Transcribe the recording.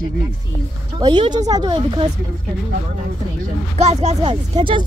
Well, you just have to wait because guys, catch us.